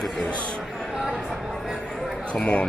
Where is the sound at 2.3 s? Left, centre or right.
Left.